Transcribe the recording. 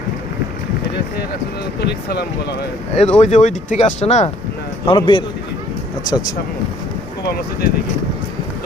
এটা হচ্ছে আসলে তরিক সালাম বলা হয়। ওই যে ওই দিক থেকে আসছে না? না, আমরা বের। আচ্ছা আচ্ছা। সামনে কোবা মসজিদের দিকে।